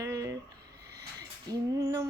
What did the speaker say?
ഇന്നും.